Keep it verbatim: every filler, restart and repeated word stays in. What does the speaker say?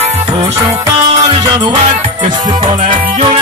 Au chantant de Januário, que se fala viola.